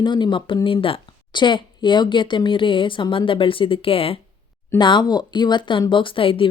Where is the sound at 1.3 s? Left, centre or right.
Left.